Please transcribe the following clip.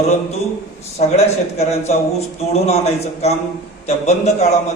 परंतु सगळ्या शेतकऱ्यांचा ऊस तोडून आणायचं काम त्या बंद काळामध्ये.